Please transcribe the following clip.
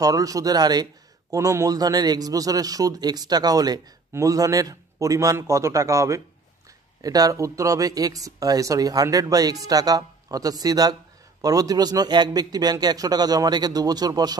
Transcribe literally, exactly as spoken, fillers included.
সরল সুদের হারে কোনো মূলধনের এক্স বছরের সুদ এক্স টাকা হলে মূলধনের পরিমাণ কত টাকা হবে? এটার উত্তর হবে X sorry hundred by X টাকা, অর্থাৎ সি দাগ। পরবর্তী প্রশ্ন, এক ব্যক্তি ব্যাংকে একশো টাকা জমা রেখে দু বছর পর।